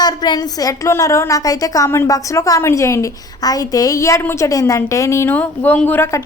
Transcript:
Friends ఎట్లున్నారో నాకైతే comment బాక్స్లో comment చేయండి. అయితే ఈ ఆడి ముచ్చట ఏంటంటే నేను గోంగూర.